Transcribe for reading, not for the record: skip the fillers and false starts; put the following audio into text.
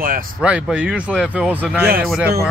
Right, but usually if it was a 9, it would have